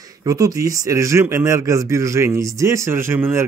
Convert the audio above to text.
И вот тут есть режим энергосбережения. Здесь режим